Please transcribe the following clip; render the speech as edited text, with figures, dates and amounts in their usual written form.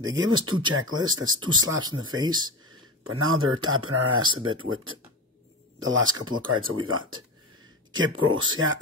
They gave us two checklists. That's two slaps in the face. But now they're tapping our ass a bit with the last couple of cards that we got. Kip Gross. Yeah,